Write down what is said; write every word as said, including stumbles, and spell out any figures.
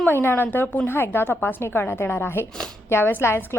महिन्यानंतर पुन्हा एकदा तपासणी करण्यात येणार आहे. यावेळेस लायन्स क्लब.